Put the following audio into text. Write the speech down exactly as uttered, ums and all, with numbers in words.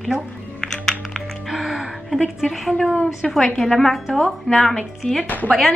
حلو، هذا كتير حلو. شوفوا هيك لمعته ناعمة كتير. وبقيان.